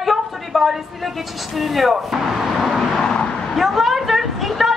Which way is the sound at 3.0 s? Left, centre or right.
Left.